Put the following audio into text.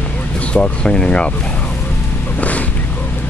Start cleaning up.